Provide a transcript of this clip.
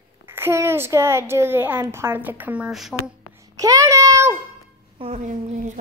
Kunu's gonna do the end part of the commercial. Kunu!